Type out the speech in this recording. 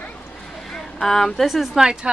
This is my